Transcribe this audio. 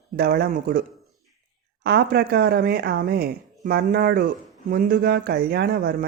ధవళముఖుడు. ఆ ప్రకారమే ఆమె మర్నాడు ముందుగా కళ్యాణవర్మ.